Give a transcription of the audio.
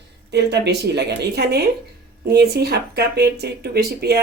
তেলটা বেশি লাগে। আর এখানে নিয়েছি হাফ কাপের চেয়ে একটু বেশি পেঁয়াজ।